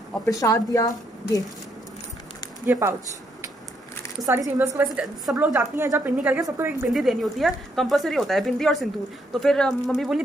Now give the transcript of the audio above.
और प्रसाद दिया ये पाउच। तो सारी फीमेल्स को वैसे सब लोग जाती हैं जब पिन्नी करके सबको एक बिंदी देनी होती है, कंपलसरी होता है बिंदी और सिंदूर। तो फिर मम्मी बोली।